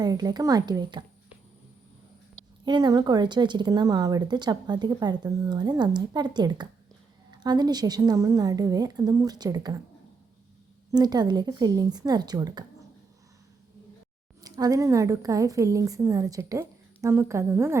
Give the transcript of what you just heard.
സൈഡിലേക്ക് മാറ്റി വയ്ക്കാം. ഇനി നമ്മൾ കുഴച്ച് വെച്ചിരിക്കുന്ന മാവെടുത്ത് ചപ്പാത്തിക്ക് പരത്തുന്നത് പോലെ നന്നായി പരത്തിയെടുക്കാം. അതിനുശേഷം നമ്മൾ നടുവേ അത് മുറിച്ചെടുക്കണം. എന്നിട്ട് അതിലേക്ക് ഫില്ലിങ്സ് നിറച്ച് കൊടുക്കാം. അതിന് നടുക്കായി ഫില്ലിങ്സ് നിറച്ചിട്ട് നമുക്കതൊന്ന്